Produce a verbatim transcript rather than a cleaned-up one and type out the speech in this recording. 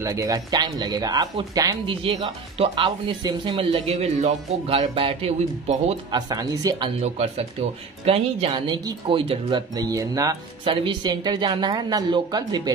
लगेगा, टाइम लगेगा। आपको टाइम दीजिएगा तो आप अपने सैमसंग में लगे हुए लॉक को घर बैठे हुए बहुत आसानी से अनलॉक कर सकते हो। कहीं जाने की कोई ज़रूरत नहीं है, ना सर्विस सेंटर जाना है ना लोकल रिपेयर।